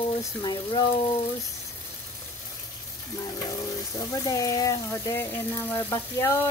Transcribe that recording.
My rose over there in our backyard.